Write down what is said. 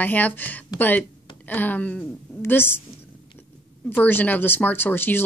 I have, but this version of the SmartSource